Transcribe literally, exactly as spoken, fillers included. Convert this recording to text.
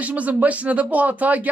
Arkadaşımızın başına da bu hata.